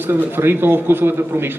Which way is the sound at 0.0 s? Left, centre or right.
Right.